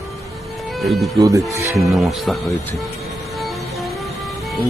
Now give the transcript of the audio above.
এইদিকেও দেখছি ছিন্নমস্তা হয়েছে।